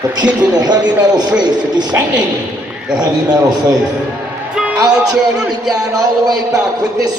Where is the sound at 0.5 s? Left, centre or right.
Right.